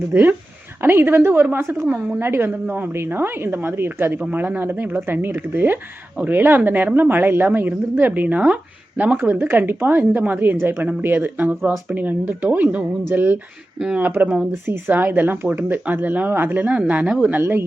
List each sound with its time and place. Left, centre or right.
0.1 s a woman's voice: right
13.7 s speech: centre
14.0 s a woman's voice: right